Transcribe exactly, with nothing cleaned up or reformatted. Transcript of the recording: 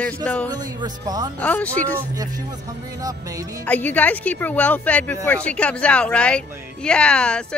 She doesn't There's no really respond to Oh, she just squirrels. If she was hungry enough, maybe. Uh, you guys keep her well fed before Yeah, she comes out, right? Exactly. Yeah. So.